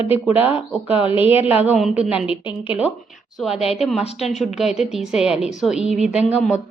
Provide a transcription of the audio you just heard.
కూడా ఒక లేయర్ లాగా ఉంటుందండి టెంకెలో. సో అదైతే మస్ట్ అండ్ షుడ్గా అయితే తీసేయాలి. సో ఈ విధంగా మొత్తం.